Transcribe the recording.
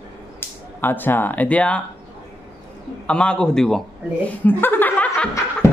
Acha, etia ama ko hudibo.